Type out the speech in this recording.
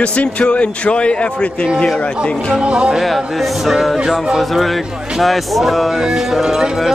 You seem to enjoy everything here, I think. Yeah, this jump was really nice and I'm very